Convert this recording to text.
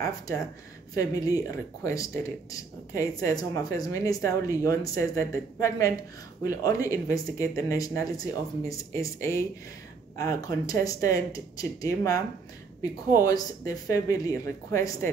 After family requested it. Okay, it says Home Affairs Minister Leon says that the department will only investigate the nationality of Miss SA contestant Chidimma because the family requested.